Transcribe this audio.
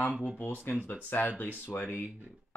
Bullskins, but sadly sweaty.